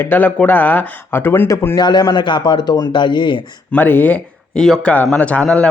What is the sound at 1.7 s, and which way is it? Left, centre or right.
A man's voice, left.